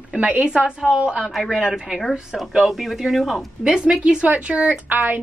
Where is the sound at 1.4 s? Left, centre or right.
Centre.